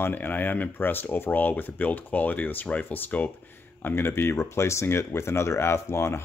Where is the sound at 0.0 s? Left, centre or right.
Left.